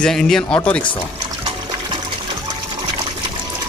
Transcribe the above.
Is an Indian auto rickshaw.